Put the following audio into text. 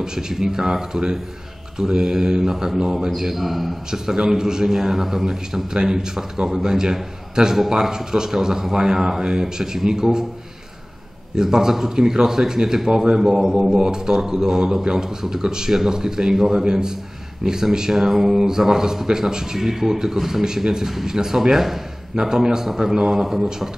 Przeciwnika, który na pewno będzie przedstawiony drużynie, na pewno jakiś tam trening czwartkowy będzie też w oparciu troszkę o zachowania przeciwników. Jest bardzo krótki mikrocykl, nietypowy, bo od wtorku do piątku są tylko 3 jednostki treningowe, więc nie chcemy się za bardzo skupiać na przeciwniku, tylko chcemy się więcej skupić na sobie. Natomiast na pewno czwartkowy.